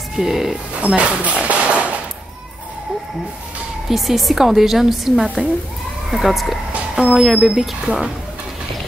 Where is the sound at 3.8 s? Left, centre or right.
Centre.